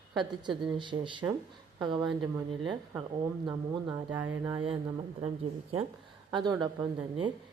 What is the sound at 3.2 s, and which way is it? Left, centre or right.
Speech, centre.